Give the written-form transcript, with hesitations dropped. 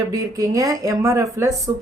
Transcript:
எப்படி இருக்கீங்க? எம்ஆர்எஃப்ல.